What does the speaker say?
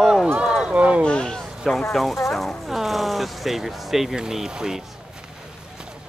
Oh, don't, don't, don't. Just don't. Just save your knee, please.